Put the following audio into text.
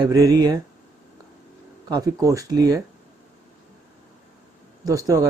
Library है, काफ़ी costly है। दोस्तों अगर।